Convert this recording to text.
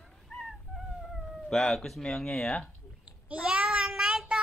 Bagus meongnya ya. Iya, warna itu.